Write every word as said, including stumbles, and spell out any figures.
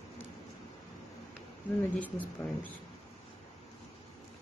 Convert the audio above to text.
Ну, надеюсь, мы справимся.